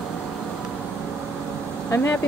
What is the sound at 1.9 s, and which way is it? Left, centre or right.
Speech, left.